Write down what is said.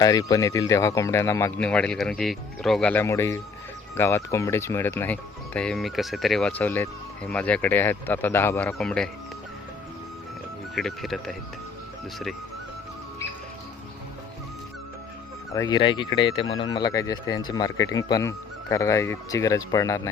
तरी पण येतील तेव्हा कोंबड्यांना मागणी वाढेल, कारण की रोग आल्यामुळे गावात कोंबडेच मिळत नाही. तर हे मी कसे तरी वाचवलेत. हे माझ्याकडे आहेत आता 10-12 कोंबडे आहेत, इकडे फिरत आहेत दुसरे. आता गिराईक इकडे येते म्हणून मला काही जास्त यांची मार्केटिंग पण करायची गरज पडणार नाही.